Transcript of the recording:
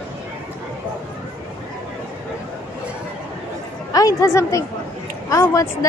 Ah, it has something. Ah, what's that?